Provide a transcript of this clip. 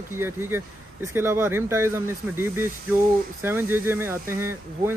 की है, ठीक है। इसके अलावा रिम टायर्स हमने इसमें डीप डिश जो 7JJ में आते हैं वो।